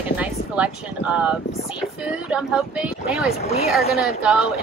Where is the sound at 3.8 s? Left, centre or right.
Left.